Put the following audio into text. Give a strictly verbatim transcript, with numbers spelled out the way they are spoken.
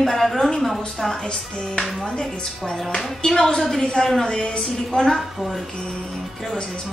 Para el brownie me gusta este molde que es cuadrado y me gusta utilizar uno de silicona porque creo que se desmolda.